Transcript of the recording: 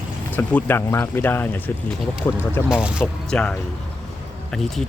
ฉันพูดดังมากไม่ได้ไงชุดนี้เพราะว่าคนเขาจะมองตกใจ อันนี้ที่